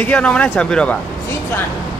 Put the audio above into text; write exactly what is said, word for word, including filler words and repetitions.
Iki ana meneh jam piro, Pak? Sisan.